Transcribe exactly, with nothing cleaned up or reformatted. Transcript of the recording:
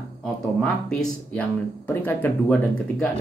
Otomatis yang peringkat kedua dan ketiga.